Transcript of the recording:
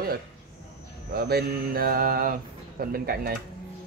Ở bên phần bên cạnh này.